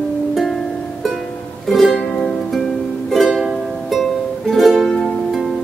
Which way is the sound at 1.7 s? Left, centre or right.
Centre.